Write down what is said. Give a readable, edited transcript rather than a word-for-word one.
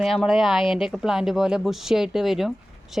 നമ്മളെ ആയന്റെ ഒക്കെ പ്ലാന്റ് പോലെ ബുഷിയായിട്ട് വരും. പക്ഷേ.